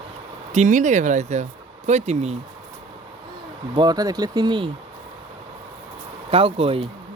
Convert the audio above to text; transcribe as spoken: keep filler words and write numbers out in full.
তিমি দেখে ফেলাইছো? কই তিমি? বড়টা দেখলে তিমি কাউ কই?